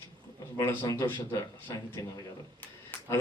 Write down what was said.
ಭಾಳ ಸಂತೋಷದ ಸಂಗತಿ ನನಗದು.